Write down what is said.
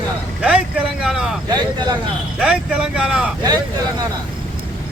Jai Telangana, Jai Telangana, Jai Telangana, Jai Telangana.